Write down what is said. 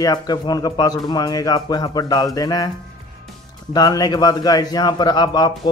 आपके फ़ोन का पासवर्ड मांगेगा, आपको यहाँ पर डाल देना है। डालने के बाद गाइस यहाँ पर अब आपको